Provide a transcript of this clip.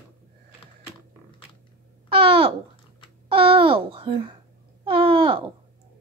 Oh. Oh. Oh.